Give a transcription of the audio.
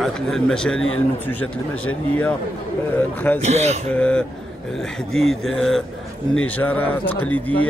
المجاليه، المنتوجات المجاليه، الخزف، الحديد، النجاره التقليدية.